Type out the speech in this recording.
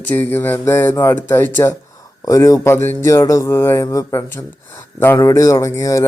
വെച്ചിരിക്കുന്നത്. എന്തായാലും അടുത്ത ആഴ്ച ഒരു 15ഓടൊക്കെ കഴിയുമ്പോൾ പെൻഷൻ നടപടി തുടങ്ങി.